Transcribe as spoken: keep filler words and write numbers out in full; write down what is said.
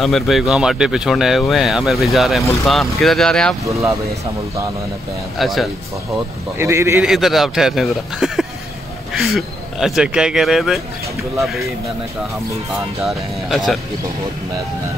आमिर भाई को हम अड्डे पे छोड़ने आए हुए हैं। आमिर भाई जा रहे हैं मुल्तान। किधर जा रहे हैं आप? अब्दुल्ला भाई ऐसा मुल्तान होने पे हैं। अच्छा। बहुत बहुत इधर इधर आप ठहरने जरा। अच्छा, क्या कह रहे थे? अब्दुल्ला भाई, मैंने कहा हम मुल्तान जा रहे हैं। अच्छा। आपकी बहुत।